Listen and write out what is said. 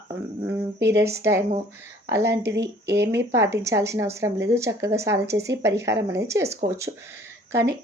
Periods time అలాంటిది ఏమీ పాటించాల్సిన అవసరం లేదు. చక్కగా స్నానం చేసి పరిహారం అనేది చేసుకోవచ్చు. కానీ.